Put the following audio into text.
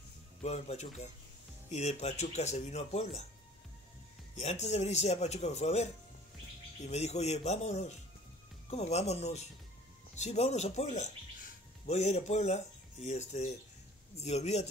Jugaba en Pachuca. Y de Pachuca se vino a Puebla. Y antes de venirse a Pachuca me fue a ver. Y me dijo: oye, vámonos. ¿Cómo vámonos? Sí, vámonos a Puebla. Voy a ir a Puebla y olvídate.